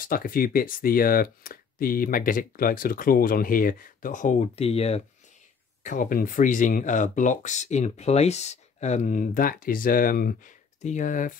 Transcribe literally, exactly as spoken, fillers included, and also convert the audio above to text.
Stuck a few bits, the uh, the magnetic like sort of claws on here that hold the uh, carbon freezing uh, blocks in place. Um, that is um, the uh,